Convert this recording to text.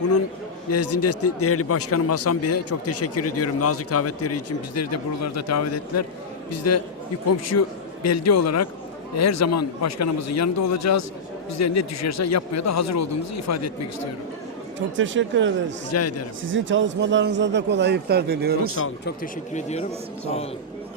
Bunun nezdinde değerli başkanım Hasan Bey'e çok teşekkür ediyorum nazik davetleri için. Bizleri de buralarda davet ettiler. Biz de bir komşu belde olarak her zaman başkanımızın yanında olacağız. Bize ne düşerse yapmaya da hazır olduğumuzu ifade etmek istiyorum. Çok teşekkür ederiz. Rica ederim. Sizin çalışmalarınıza da kolaylıklar diliyoruz. Çok sağ olun. Çok teşekkür ediyorum. Sağ olun.